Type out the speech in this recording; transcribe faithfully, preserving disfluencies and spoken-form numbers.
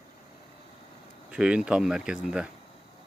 Köyün tam merkezinde.